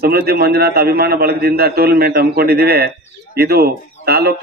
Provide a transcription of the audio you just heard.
ಸಮೃದ್ಧಿ ಮಂಜುನಾಥ್ ಅಭಿಮಾನ ಬಳಗದಿಂದ ಟೂರ್ನಮೆಂಟ್ ಹಮ್ಮಿಕೊಂಡಿದ್ದೀವಿ. ಇದು ತಾಲೂಕು.